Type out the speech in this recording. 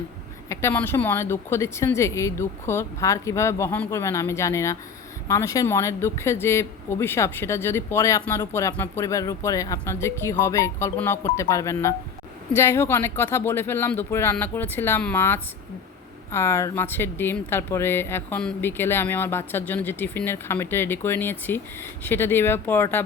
একটা মানুষের মনে দুঃখ দিচ্ছেন যে এই দুঃখ ভার কীভাবে বহন করবেন আমি জানি না। মানুষের মনের দুঃখে যে অভিশাপ, সেটা যদি পরে আপনার উপরে, আপনার পরিবারের উপরে, আপনার যে কি হবে কল্পনাও করতে পারবেন না। যাই হোক, অনেক কথা বলে ফেললাম। দুপুরে রান্না করেছিলাম মাছ আর মাছের ডিম। তারপরে এখন বিকেলে আমি আমার বাচ্চার জন্য যে টিফিনের খামিরটা রেডি করে নিয়েছি সেটা দিয়ে এভাবে পরোটা।